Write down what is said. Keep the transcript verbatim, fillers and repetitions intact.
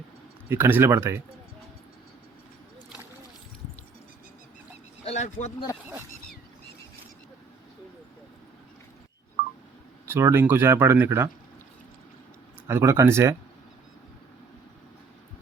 ఈ కనిసిలే పడతాయి. చూడండి, ఇంకో చేప పడింది ఇక్కడ, అది కూడా కనిసే.